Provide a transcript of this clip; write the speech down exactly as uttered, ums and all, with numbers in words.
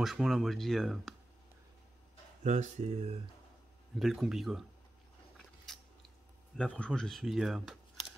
Franchement, là, moi je dis, euh, là c'est euh, une belle combi quoi. Là, franchement, je suis euh,